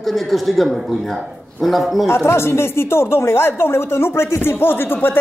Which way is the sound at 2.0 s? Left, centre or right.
Left.